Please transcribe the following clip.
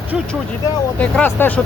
Чуть-чуть йде, от якраз те, що.